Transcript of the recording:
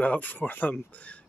Out for them.